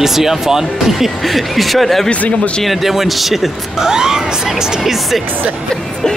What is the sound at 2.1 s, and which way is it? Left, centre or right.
Speech, left.